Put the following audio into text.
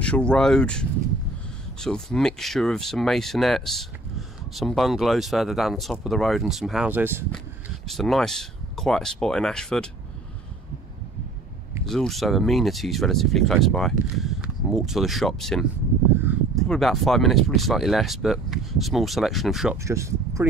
Road, sort of mixture of some maisonettes, some bungalows further down the top of the road and some houses. Just a nice quiet spot in Ashford. There's also amenities relatively close by. Walk to the shops in probably about 5 minutes, probably slightly less, but small selection of shops just pretty